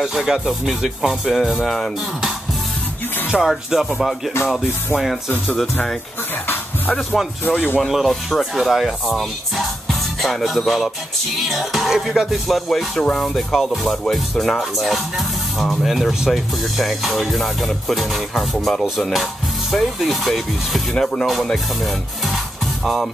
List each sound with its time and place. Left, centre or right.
0.0 s speech: centre
3.3 s speech: centre
7.4 s speech: left
7.8 s speech: centre